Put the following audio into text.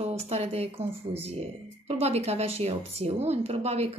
stare de confuzie. Probabil că avea și ei opțiuni, probabil că